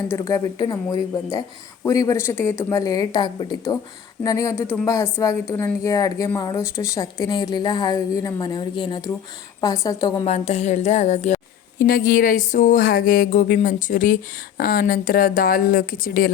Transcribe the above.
ದುರ್ಗ ಬಿಟ್ಟು ನಮ್ಮ ಊರಿಗೆ ಬಂದೆ. ಊರಿಗೆ ಬರೋಷ್ಟೊತ್ತಿಗೆ ತುಂಬ ಲೇಟ್ ಆಗಿಬಿಟ್ಟಿತ್ತು. ನನಗಂತೂ ತುಂಬ ಹಸಿವಾಗಿತ್ತು. ನನಗೆ ಅಡುಗೆ ಮಾಡೋಷ್ಟು ಶಕ್ತಿನೇ ಇರಲಿಲ್ಲ. ಹಾಗಾಗಿ ನಮ್ಮ ಮನೆಯವ್ರಿಗೆ ಏನಾದರೂ ಪಾರ್ಸಲ್ ತೊಗೊಂಬ ಅಂತ ಹೇಳಿದೆ. ಹಾಗಾಗಿ ಇನ್ನು ಗೀ ರೈಸು, ಹಾಗೆ ಗೋಬಿ ಮಂಚೂರಿ, ನಂತರ ದಾಲ್ ಕಿಚಡಿ ಎಲ್ಲ.